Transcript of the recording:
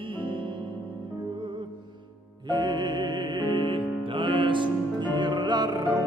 Et d'un soupir la.